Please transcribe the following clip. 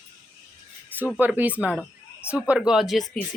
Super piece madam, super gorgeous piece.